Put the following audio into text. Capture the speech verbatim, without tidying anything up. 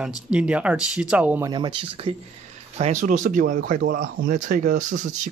零点二七兆欧嘛，两百七十 K，反应速度是比我那个快多了啊。我们再测一个四十七。